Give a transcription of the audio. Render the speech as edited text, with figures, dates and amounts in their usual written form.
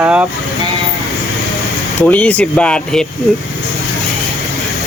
ครับ ถุงละ20 บาทเห็ด